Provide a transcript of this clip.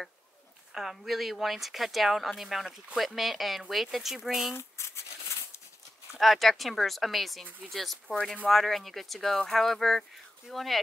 Really wanting to cut down on the amount of equipment and weight that you bring, Dark Timber's amazing. You just pour it in water and you're good to go. However, we want to